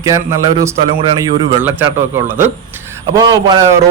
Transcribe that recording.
നല്ലൊരു സ്ഥലം കൂടിയാണ് ഈ ഒരു വെള്ളച്ചാട്ടമൊക്കെ ഉള്ളത്. അപ്പോൾ.